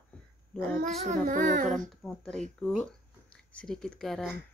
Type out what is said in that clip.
250 gram tepung terigu, sedikit garam.